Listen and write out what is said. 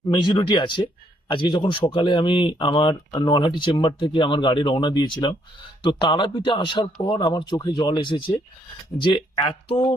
Majority আছে। আজকে যখন সকালে আমি আমার নলহাটি চেম্বার থেকে আমার গাড়ি রওনা দিয়েছিলাম, তো তারাপীঠে আসার পর আমার চোখে জল এসেছে যে এত